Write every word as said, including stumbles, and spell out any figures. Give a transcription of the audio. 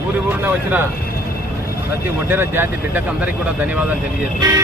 ఊరి ఊరున వచ్చిన ప్రతి ఒడ్డెర జాతి బిడ్డకు అందరికీ కూడా ధన్యవాదాలు తెలియజేస్తున్నాను.